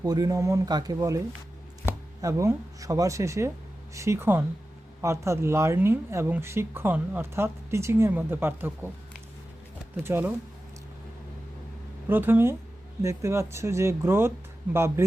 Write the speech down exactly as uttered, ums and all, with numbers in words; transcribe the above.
পরিণমন কাকে বলে এবং সবার শেষে শিখন অর্থাৎ লার্নিং এবং শিক্ষণ অর্থাৎ টিচিংয়ের মধ্যে পার্থক্য। তো চলো, প্রথমে দেখতে পাচ্ছ যে গ্রোথ বা।